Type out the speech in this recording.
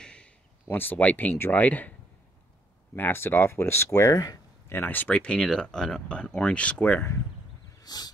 Once the white paint dried, masked it off with a square, and I spray painted an orange square.